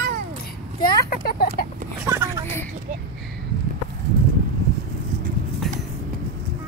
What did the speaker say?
Fine, I'm gonna keep it.